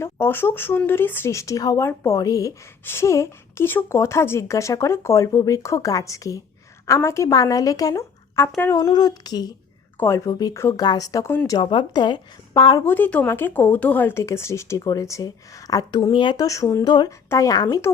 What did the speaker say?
অশোক সুন্দরী সৃষ্টি হওয়ার পরে সে কিছু কথা জিজ্ঞাসা করে কল্পবৃক্ষ গাছকে, আমাকে বানালে কেন, আপনার অনুরোধ কি? কল্পবৃক্ষ গাছ তখন জবাব দেয়, পার্বতী তোমাকে কৌতূহল থেকে সৃষ্টি করেছে, আর তুমি এত সুন্দর, তাই আমি।